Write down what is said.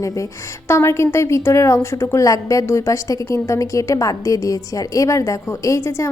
নেবে। তো আমার কিন্তু এই ভিতরের অংশটুকু লাগবে, আর দুই পাশ থেকে কিন্তু আমি কেটে বাদ দিয়ে দিয়েছি। আর এবার দেখো এই যে।